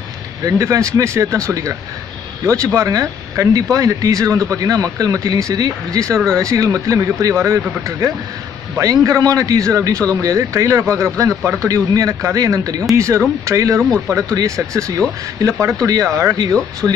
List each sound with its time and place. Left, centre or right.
0.5 s a man's voice: right
11.6 s a man's voice: right
16.8 s speech: centre